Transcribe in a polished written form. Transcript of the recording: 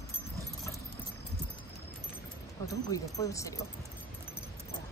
これどんぐりがいっぱい落ちてるよ。ほら。